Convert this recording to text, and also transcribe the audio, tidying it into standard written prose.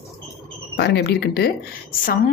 பாருங்கள் எப்படி இருக்குன்ட்டு.